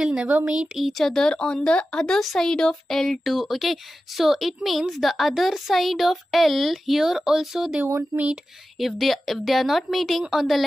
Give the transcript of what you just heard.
Will never meet each other on the other side of L2. Okay, so it means the other side of L, here also they won't meet. If they are not meeting on the